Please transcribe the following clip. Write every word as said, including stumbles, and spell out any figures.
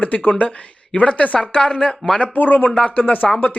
കൊണ്ട് ഇവിടത്തെ സർക്കാരിന് മനഃപൂർവ്വം ഉണ്ടാക്കുന്ന സാമ്പത്തിക.